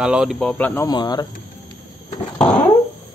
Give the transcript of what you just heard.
Kalau di bawah plat nomor.